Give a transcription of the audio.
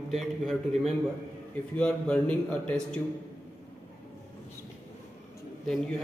That you have to remember, if you are burning a test tube, then you